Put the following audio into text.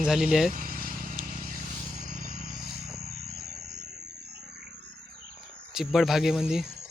झालेली आहे. चिब्बड भागेमध्ये.